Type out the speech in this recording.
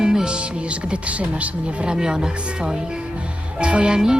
Myślisz, gdy trzymasz mnie w ramionach swoich? Twoja